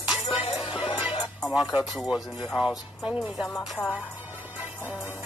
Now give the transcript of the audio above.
Amaka too was in the house. My name is Amaka.